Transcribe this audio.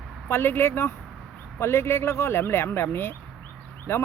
ฟันเล็กๆเนาะ ฟันเล็กๆ แล้วก็แหลมๆแบบนี้